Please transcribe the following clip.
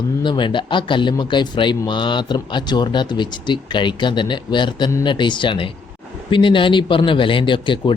ഒന്നും വേണ്ട, ആ കല്ലുമ്മക്കായ് ഫ്രൈ മാത്രം ആ ചോറിന്റെ അകത്ത് വെച്ചിട്ട് കഴിക്കാൻ തന്നെ വേറെ തന്നെ ടേസ്റ്റാണ്. പിന്നെ ഞാൻ ഈ പറഞ്ഞ വിലേന്റെ ഒക്കെ കൂടെ.